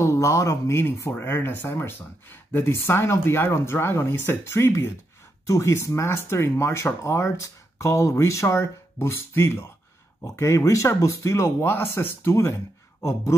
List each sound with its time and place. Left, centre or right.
0.0 s speech: left